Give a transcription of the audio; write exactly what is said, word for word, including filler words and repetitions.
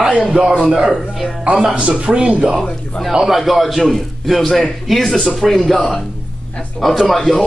I am God on the earth. I'm not supreme God. No. I'm like God Junior You know what I'm saying? He's the supreme God. That's the I'm talking about Jehovah.